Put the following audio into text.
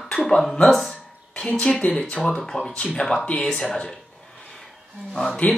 ཐུབ་པ་ནི། ཐེག་ཆེན་དེ་ལས་ཁྱད་པར་དུ་འཕགས་པའི་ཆོས་མེད་པ་སྟེ་ཟེར་ན་ཅི་རེད། དེ།